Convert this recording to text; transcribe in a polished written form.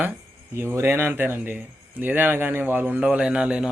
ఎవరైనా అంతేనండి. ఏదైనా కానీ వాళ్ళు ఉండవాళ్ళైనా లేని.